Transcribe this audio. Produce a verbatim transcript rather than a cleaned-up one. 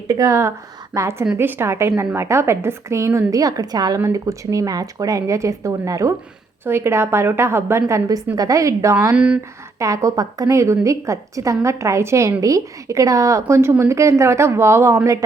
లేట్గా మ్యాచ్ అనేది స్టార్ట్ అయిందనమాట. పెద్ద స్క్రీన్ ఉంది, అక్కడ చాలామంది కూర్చుని మ్యాచ్ కూడా ఎంజాయ్ చేస్తూ ఉన్నారు. సో ఇక్కడ పరోటా హబ్ అని కనిపిస్తుంది కదా, ఈ డాన్ టాకో పక్కనే ఇది ఉంది, ఖచ్చితంగా ట్రై చేయండి. ఇక్కడ కొంచెం ముందుకెళ్ళిన తర్వాత వావ్ ఆమ్లెట్.